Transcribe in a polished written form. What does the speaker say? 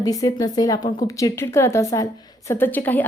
दिसत नसेल, आपण खूप चिडचिड करत असाल, सततचे काही.